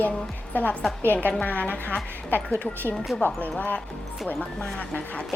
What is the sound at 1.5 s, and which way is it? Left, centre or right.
Speech, left.